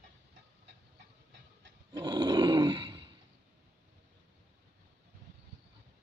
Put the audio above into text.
(no speech)